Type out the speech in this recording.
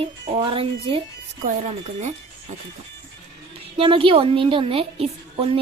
Orange square നമുക്കൊന്ന് ആക്കിയെടുക്കാം. നമുക്ക് ഈ ഒന്നിന്റെ ഒന്ന് ഈ.